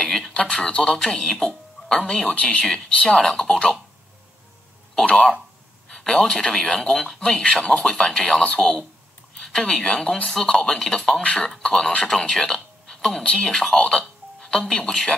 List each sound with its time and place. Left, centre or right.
0.0 s a sound: centre
0.4 s speech: centre
5.1 s speech: centre